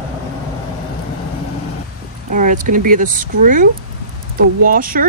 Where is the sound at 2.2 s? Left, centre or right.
Centre.